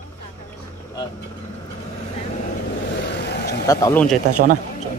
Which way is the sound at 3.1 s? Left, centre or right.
Left.